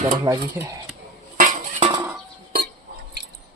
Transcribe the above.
તરસ લાગી છે.